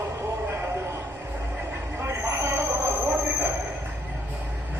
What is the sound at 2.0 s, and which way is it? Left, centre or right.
Vehicle, right.